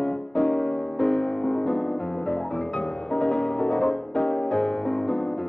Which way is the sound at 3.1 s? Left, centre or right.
Centre.